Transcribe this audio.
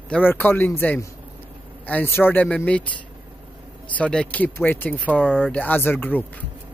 They were calling them and throw them a meat, so they keep waiting for the other group.